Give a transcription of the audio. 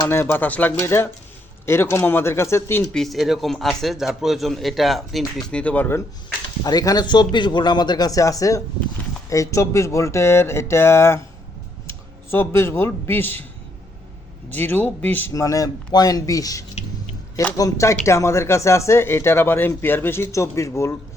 মানে বাতাস লাগবে। এটা এরকম আমাদের কাছে 3 পিস এরকম আছে, যার প্রয়োজন এটা 3 পিস নিতে পারবেন। আর এখানে 24 ভোল্ট আমাদের কাছে আছে। এই 24 ভোল্টের এটা 24 ভোল্ট 20 0 20 মানে 0.20 এরকম 4টা আমাদের কাছে আছে। এটার আবার এম্পিয়ার বেশি, 24 ভোল্ট।